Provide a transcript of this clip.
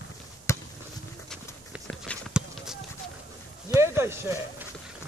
Nie daj się!